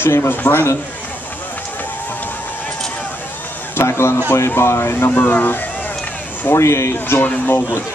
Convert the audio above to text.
Seamus Brennan. Tackle on the play by number 48, Jordan Mobley.